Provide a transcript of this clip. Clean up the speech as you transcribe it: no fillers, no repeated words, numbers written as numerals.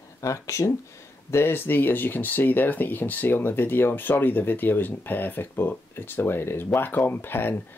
Action. There's the, as you can see there, I think you can see on the video, I'm sorry the video isn't perfect, but it's the way it is. Wacom pen.